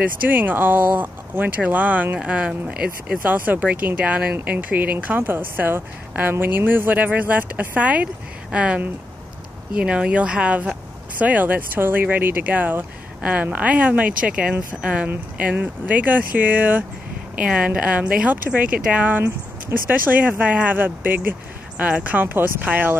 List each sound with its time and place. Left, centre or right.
0.0 s speech: right; by 3.2 s centre
3.3 s speech: right
17.5 s speech: centre